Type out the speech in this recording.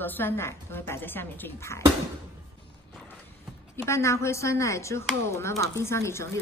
酸奶都会摆在下面这一排。一般拿回酸奶之后，我们往冰箱里整理。